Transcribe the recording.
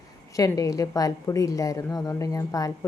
പക്ഷേ എന്റെ കയ്യിൽ പാൽപ്പൊടി ഇല്ലായിരുന്നു. അതുകൊണ്ട് ഞാൻ പാൽപ്പൊടി.